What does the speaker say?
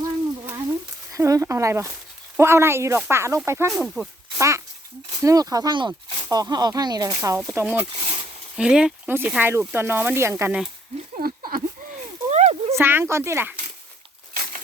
ว่างบ่หลายมั้ง เออเอาอะไรบ่โอ้เอาอะไรอยู่ดอกปะลงไปพังนนพุ่นปะ นู่นเขาทางนนออกเขาออกทางนี้เลยเขาไปตรงหมด เฮ้ยเนี่ยหนูสิถ่ายรูปตอนน้องมันเรียงกันไง สางก่อนที่แหละ